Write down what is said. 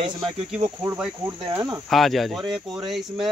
इसमें, क्योंकि वो खोड़ बाई खोड़ दिया है ना। हाँ जी, हाँ जी। और एक और है इसमें।